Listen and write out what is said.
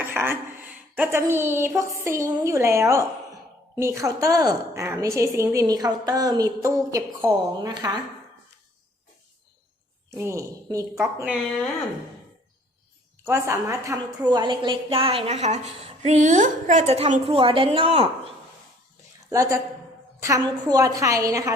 นะคะ ก็จะมีพวก sink อยู่แล้ว มีเคาน์เตอร์ ไม่ใช่ sink สิมีเคาน์เตอร์ มีตู้เก็บของนะคะ นี่ มีก๊อกน้ำ ก็สามารถทำครัวเล็กๆได้นะคะ หรือเราจะทำครัวด้านนอก เราจะทำครัวไทยนะคะ